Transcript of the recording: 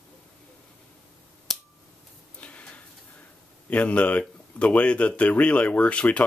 In the way that the relay works, we talked